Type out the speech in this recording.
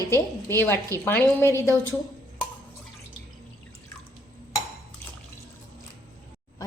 રીતે 2 વાટકી પાણી ઉમેરી દઉં છું.